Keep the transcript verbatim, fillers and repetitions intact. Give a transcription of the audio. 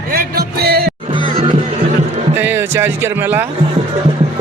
এই হচ্ছে আজকের মেলা।